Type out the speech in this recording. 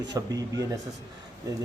26 BNSS۔